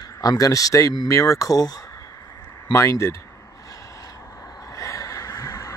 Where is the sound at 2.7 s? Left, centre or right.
Left.